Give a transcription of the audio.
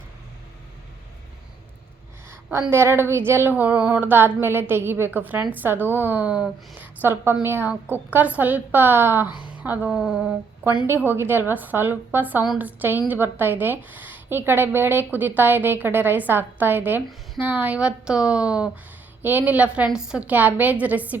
ಒಂದೆರಡು ವಿಜಲ್ ಹೊಡೆದಾದ್ಮೇಲೆ ತೆಗಿಬೇಕು ಫ್ರೆಂಡ್ಸ್. ಅದು ಸ್ವಲ್ಪ ಕುಕ್ಕರ್ ಸ್ವಲ್ಪ ಅದು ಕೊಂಡಿ ಹೋಗಿದೆ ಅಲ್ವಾ, ಸ್ವಲ್ಪ ಸೌಂಡ್ ಚೇಂಜ್ ಬರ್ತಾಯಿದೆ. ಈ ಕಡೆ ಬೇಳೆ ಕುದೀತಾ ಇದೆ, ಈ ಕಡೆ ರೈಸ್ ಆಗ್ತಾಯಿದೆ. ಇವತ್ತು ಏನಿಲ್ಲ friends, cabbage recipe.